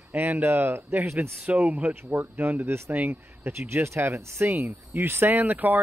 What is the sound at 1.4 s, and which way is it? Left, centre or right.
Speech, right.